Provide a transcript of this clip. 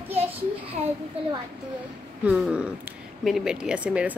ऐसी है निकलवाती हूँ। मेरी बेटी ऐसे मेरे साथ।